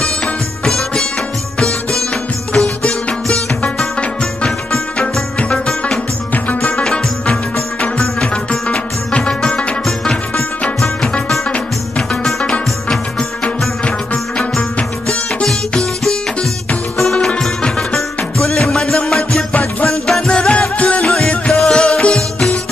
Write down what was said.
ګل منمه چې په ژوندن راتللو یې ته.